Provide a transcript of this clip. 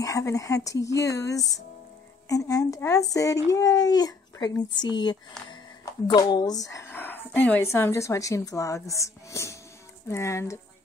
I haven't had to use an antacid. Yay! Pregnancy goals. Anyway, so I'm just watching vlogs and